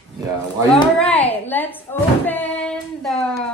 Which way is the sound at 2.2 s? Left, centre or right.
Centre.